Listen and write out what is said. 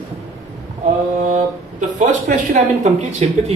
The first question, I'm in complete sympathy.